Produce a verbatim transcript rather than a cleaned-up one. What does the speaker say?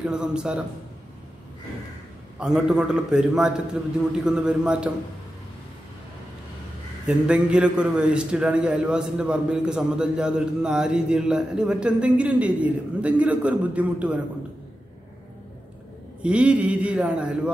സംസാരം, അങ്ങോട്ടും ഇങ്ങോട്ടുള്ള പെരുമാറ്റത്തിൽ ബുദ്ധിമുട്ടിക്കുന്ന പെരുമാറ്റം, എന്തെങ്കിലുമൊക്കെ ഒരു വേസ്റ്റ് ഇടുകയാണെങ്കിൽ അയൽവാസിന്റെ പറമ്പിലേക്ക് സമ്മതമില്ലാതെ ഇടുന്ന ആ രീതിയിലുള്ള, അല്ലെങ്കിൽ മറ്റെന്തെങ്കിലും രീതിയിൽ എന്തെങ്കിലുമൊക്കെ ഒരു ബുദ്ധിമുട്ട് വരെ കൊണ്ട് ഈ രീതിയിലാണ് അയൽവാ.